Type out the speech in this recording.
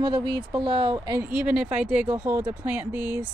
Of the weeds below, and even if I dig a hole to plant these,